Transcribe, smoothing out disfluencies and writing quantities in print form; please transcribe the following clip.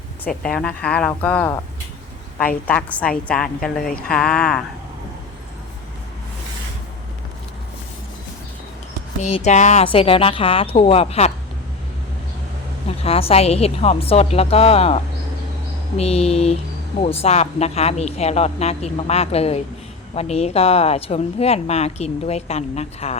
เสร็จแล้วนะคะเราก็ ไปตักใส่จานกันเลยค่ะ นี่จ้าเสร็จแล้วนะคะ ถั่วผัด นะคะ ใส่เห็ดหอมสดแล้วก็ มีหมูสับนะคะ มีแครอทน่ากินมากๆเลย วันนี้ก็ชวนเพื่อนมากินด้วยกันนะคะ